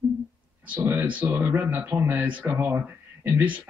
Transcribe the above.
Så Redknapp, han skal ha en viss